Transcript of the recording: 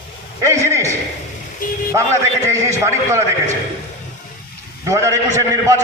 এই জিনিস বাংলা দেখেছে, এই জিনিস মানিকতলা দেখেছে। 2021-এর নির্বাচন।